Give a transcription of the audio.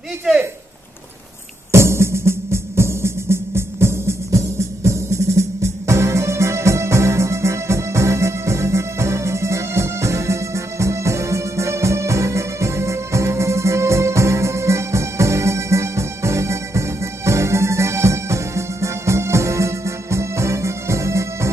नीचे।